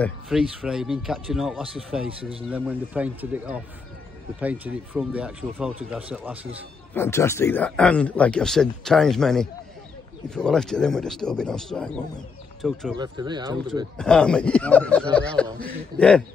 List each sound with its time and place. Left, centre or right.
0.0 s a man's voice: centre
6.9 s a man's voice: centre
12.9 s speech: centre
13.9 s a man's voice: centre